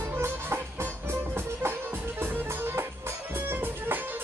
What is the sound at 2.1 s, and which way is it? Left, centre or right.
Music, right.